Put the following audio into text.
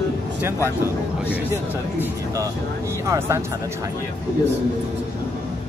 监管者实现整体的一二三产的产业。